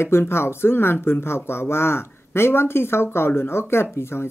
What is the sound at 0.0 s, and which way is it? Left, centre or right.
Speech, left.